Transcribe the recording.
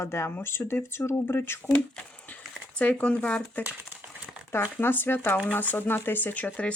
Кладемо сюди в цю рубричку, цей конвертик. Так, на свята у нас 1300.